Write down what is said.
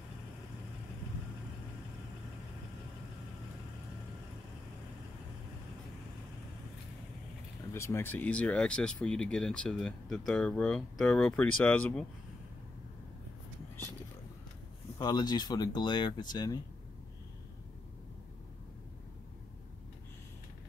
It just makes it easier access for you to get into the third row. Third row pretty sizable. Let me see if I, apologies for the glare if it's any.